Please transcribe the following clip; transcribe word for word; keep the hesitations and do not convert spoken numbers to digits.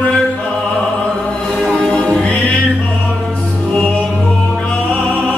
Vihar.